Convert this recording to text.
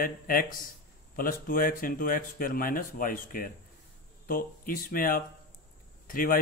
X plus 2x into x square minus y square. तो इसमें आप 3y।